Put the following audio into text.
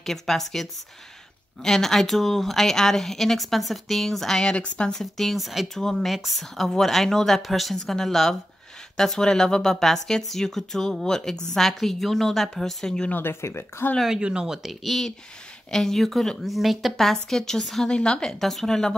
Gift baskets. And I add inexpensive things, I add expensive things. I do a mix of what I know that person's going to love. That's what I love about baskets. You could do what exactly you know that person, you know their favorite color, you know what they eat, and you could make the basket just how they love it. That's what I love.